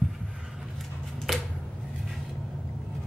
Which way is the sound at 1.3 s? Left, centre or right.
Centre.